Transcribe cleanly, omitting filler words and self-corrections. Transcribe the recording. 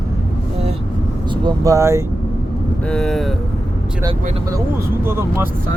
શુભમભાઈ ને ચિરાગભાઈ ને બધા. હું સૂતો તો મસ્ત.